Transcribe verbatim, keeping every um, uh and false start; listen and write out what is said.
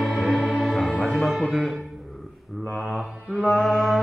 네. 자, 마지막 코드 라, 라.